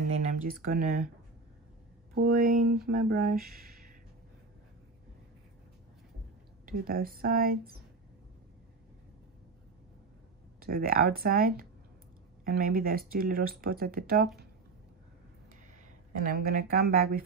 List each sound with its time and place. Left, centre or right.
0.2 s speech: right
2.1 s speech: right
6.6 s speech: right
10.6 s speech: right
16.2 s speech: right